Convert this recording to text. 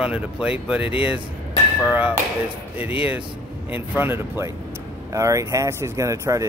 Front of the plate, but it is it is in front of the plate. All right, Hash is going to try to